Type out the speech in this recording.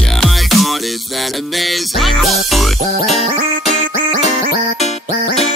My God, is that amazing?